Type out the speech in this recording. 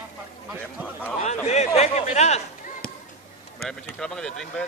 Ve, que verás. Mira, me chica de.